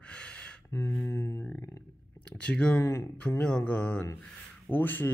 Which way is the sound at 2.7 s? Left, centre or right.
Left.